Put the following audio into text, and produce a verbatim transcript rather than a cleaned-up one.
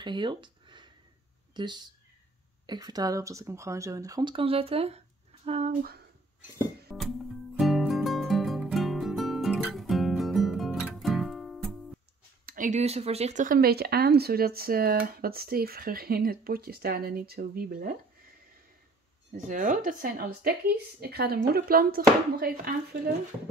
Geheeld. Dus ik vertrouw erop dat ik hem gewoon zo in de grond kan zetten. Auw. Ik doe ze voorzichtig een beetje aan, zodat ze wat steviger in het potje staan en niet zo wiebelen. Zo, dat zijn alle stekkies. Ik ga de moederplantengrond nog even aanvullen.